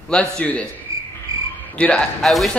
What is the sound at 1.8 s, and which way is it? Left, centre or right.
Speech, centre.